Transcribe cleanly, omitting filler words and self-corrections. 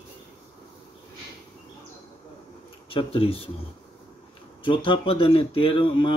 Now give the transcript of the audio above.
36મો, ચોથા પદ અને 13મા.